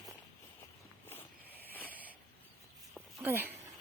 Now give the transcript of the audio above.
Kade.